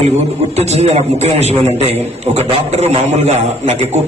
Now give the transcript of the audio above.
గుర్తొచ్చింది నాకు ముఖ్యమైన విషయం ఏంటంటే, ఒక డాక్టర్ మామూలుగా నాకు ఎక్కువ.